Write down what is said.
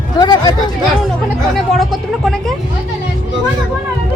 ধরে ধরুন, ওখানে কোণে বড় করতে হবে না কোণেকে।